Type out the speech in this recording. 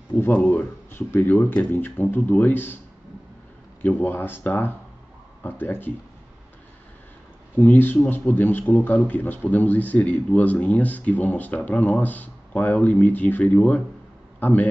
O valor superior, que é 20,2, que eu vou arrastar até aqui. Com isso, nós podemos colocar o quê? Nós podemos inserir duas linhas que vão mostrar para nós qual é o limite inferior, a média.